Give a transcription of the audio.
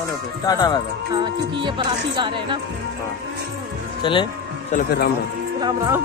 चलो फिर tata bye bye. हाँ, क्योंकि ये बाराती जा रहे हैं ना। हाँ। चले चलो फिर, राम राम। राम राम।